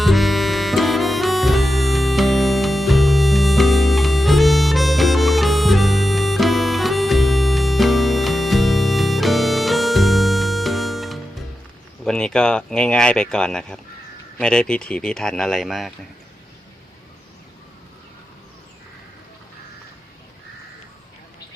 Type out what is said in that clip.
วันนี้ก็ง่ายๆไปก่อนนะครับ ไม่ได้พิถีพิถันอะไรมากนะ